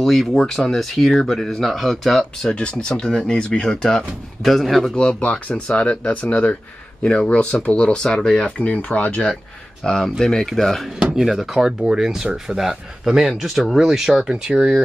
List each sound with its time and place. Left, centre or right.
0.0 s speech: centre
2.5 s speech: centre
4.4 s speech: centre
4.9 s speech: centre
9.8 s speech: centre